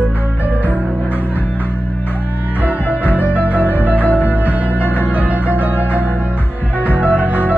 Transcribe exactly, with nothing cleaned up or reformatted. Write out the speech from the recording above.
(no speech)